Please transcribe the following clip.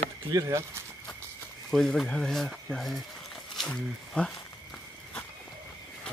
Clear है यार। कोई नहीं घर है यार, क्या है? हाँ।